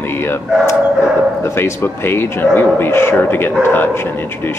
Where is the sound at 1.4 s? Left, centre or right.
Left.